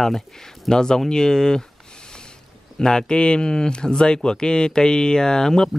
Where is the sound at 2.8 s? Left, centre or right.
Left.